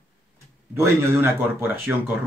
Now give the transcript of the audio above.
Dueño de una corporación corrupta.